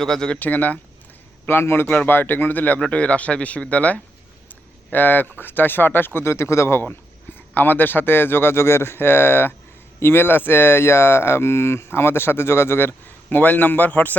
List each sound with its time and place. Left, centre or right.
0.0 s speech: centre
0.3 s a man's voice: left
6.1 s speech: left
6.8 s speech: left
13.3 s a man's voice: left